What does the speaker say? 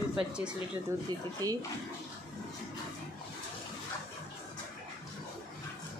25 litre दूध देती थी।